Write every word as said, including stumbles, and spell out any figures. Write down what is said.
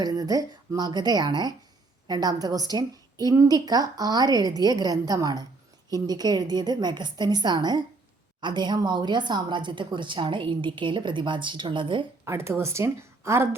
വരുന്നത് മഗധയാണ്. രണ്ടാമത്തെ ക്വസ്റ്റ്യൻ, ഇൻഡിക്ക ആരെഴുതിയ ഗ്രന്ഥമാണ്? ഇൻഡിക്ക എഴുതിയത് മെഗസ്തനിസ് ആണ്. അദ്ദേഹം മൗര്യ സാമ്രാജ്യത്തെക്കുറിച്ചാണ് ഇൻഡിക്കയിൽ പ്രതിപാദിച്ചിട്ടുള്ളത്. അടുത്ത ക്വസ്റ്റ്യൻ, അർദ്ധ